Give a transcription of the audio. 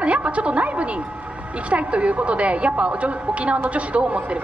やっぱちょっと内部に行きたいということで、やっぱ沖縄の女子どう思ってるか。